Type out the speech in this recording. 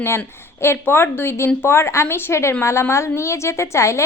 নেন। এরপর 2 দিন পর আমি শেডের মালামাল নিয়ে যেতে চাইলে।